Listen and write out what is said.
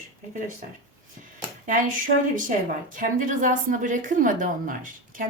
Arkadaşlar. Yani şöyle bir şey var. Kendi rızasına bırakılmadı onlar. Kendi